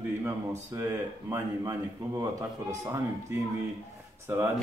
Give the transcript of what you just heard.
Imamo sve manje i manje klubova, tako da samim tim i saradnja.